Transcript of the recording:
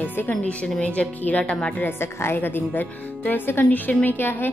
ऐसे कंडीशन में जब खीरा टमाटर ऐसा खाएगा दिन भर, तो ऐसे कंडीशन में क्या है।